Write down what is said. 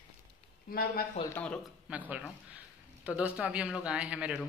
मैं खोलता हूँ, रुक, मैं खोल रहा हूँ। तो दोस्तों अभी हम लोग आए हैं मेरे रूम।